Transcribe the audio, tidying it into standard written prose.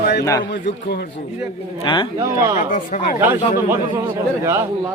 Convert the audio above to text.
না। হ্যাঁ।